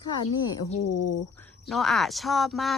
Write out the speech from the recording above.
ค่ะนี่โอ้โห โนอาชอบมาก